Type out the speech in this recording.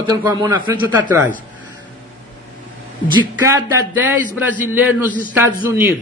Botando com a mão na frente e outra atrás. De cada 10 brasileiros nos Estados Unidos,